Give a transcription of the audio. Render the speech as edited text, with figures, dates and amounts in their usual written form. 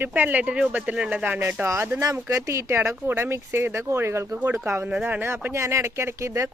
ഒരു പെല്ലറ്റ് രൂപത്തിലുള്ളതാണ് കേട്ടോ. അത് നമുക്ക് തീറ്റയുടെ കൂടെ മിക്സ് ചെയ്ത് കോഴികൾക്ക് കൊടുക്കാവുന്നതാണ്. അപ്പം ഞാൻ ഇടയ്ക്കിടയ്ക്ക് ഇത്